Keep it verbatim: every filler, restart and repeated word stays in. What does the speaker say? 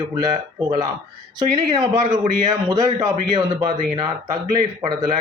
வீடியோக்குள்ளே போகலாம். ஸோ இன்றைக்கி நம்ம பார்க்கக்கூடிய முதல் டாப்பிக்கே வந்து பார்த்தீங்கன்னா, தக் லைஃப் படத்தில்.